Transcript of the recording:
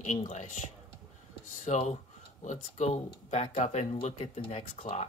English. So let's go back up and look at the next clock.